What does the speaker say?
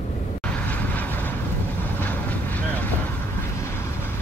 There.